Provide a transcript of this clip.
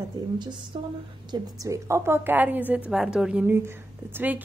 Het eventjes tonen. Ik heb de twee op elkaar gezet, waardoor je nu de twee